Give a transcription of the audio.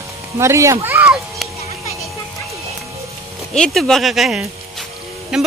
Mariam. Itu bah kakak.